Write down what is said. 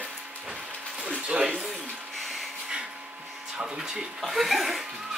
자동차.